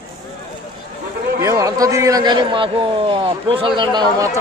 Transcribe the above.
మేము అంత తిరిగినాం కానీ మాకు పూసల దండ మాత్రం.